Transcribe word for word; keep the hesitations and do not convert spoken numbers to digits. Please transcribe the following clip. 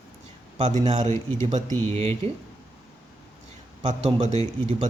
പതിനാറ് ഇരുപത്തിയേഴ്, പത്തൊമ്പത് ഇരുപത്തി.